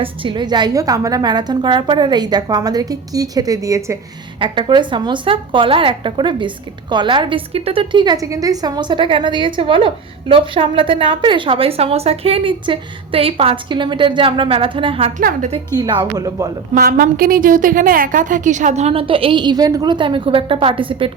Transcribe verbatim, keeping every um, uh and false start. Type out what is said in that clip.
ছিল। যাই হোক, আমরা ম্যারাথন করার পর আর এই দেখো আমাদেরকে কি খেতে দিয়েছে, একটা করে সামোসা, কলা আর একটা করে বিস্কিট। কলা আর বিস্কিটটা তো ঠিক আছে, কিন্তু এই সামোসাটা কেন দিয়েছে বলো? লোভ সামলাতে না পেরে সবাই সামোসা খেয়ে নিচ্ছে। তো এই পাঁচ কিলোমিটার যে আমরা ম্যারাথনে হাঁটলাম, এটাতে কী লাভ হলো বলো? মামামকে নিয়ে যেহেতু এখানে একা থাকি, সাধারণত এই ইভেন্টগুলোতে আমি খুব একটা পার্টিসিপেট।